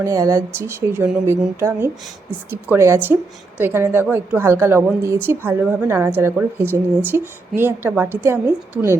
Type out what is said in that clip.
Allergy, সেই জন্য বেগুনটা আমি স্কিপ করে গেছি। তো এখানে দেখো একটু হালকা লবণ দিয়েছি, ভালোভাবে নাড়াচাড়া করে ভেজে নিয়েছি। নিয়ে একটা বাটিতে আমি তুলে।